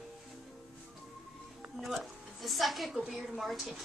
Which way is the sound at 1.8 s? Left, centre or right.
Centre.